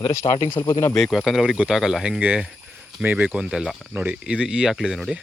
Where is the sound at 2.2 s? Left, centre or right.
Right.